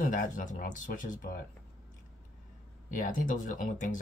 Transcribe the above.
Than that, there's nothing wrong with the switches, but yeah, I think those are the only things.